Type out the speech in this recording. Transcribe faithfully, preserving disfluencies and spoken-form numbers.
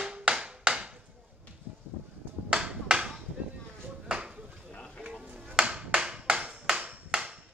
Ja, geen man.